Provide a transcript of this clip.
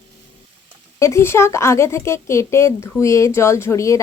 মেথি শাক আগে থেকে কেটে ধুয়ে জল ঝরিয়ে।